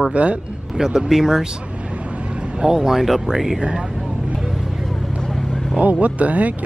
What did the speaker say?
Corvette. We got the Beamers all lined up right here. Oh, what the heck?